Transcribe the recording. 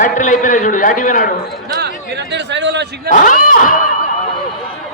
బ్యాటరీలు అయిపోయినాయి చూడు, యాటిపోయినాడు. మీరందరూ సైడ్ వల్ల సిగ్నల్. ఆ!